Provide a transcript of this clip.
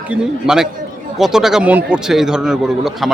কিনি। মানে কত টাকা মন পড়ছে এই ধরনের গরুগুলো খামার?